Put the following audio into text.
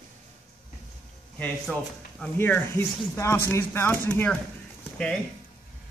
Okay, so I'm here, he's bouncing here, okay?